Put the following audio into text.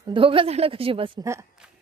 दोघं जण कशी बसणार?